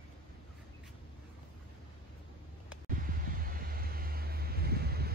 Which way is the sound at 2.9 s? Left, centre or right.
Right.